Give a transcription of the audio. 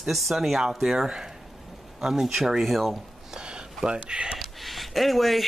It's sunny out there. I'm in Cherryhill. But anyway,